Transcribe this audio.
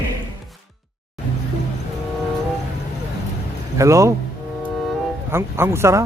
Hello? 한국 사람?